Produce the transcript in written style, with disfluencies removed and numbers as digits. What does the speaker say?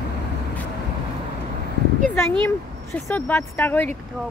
И за ним 622 электробус.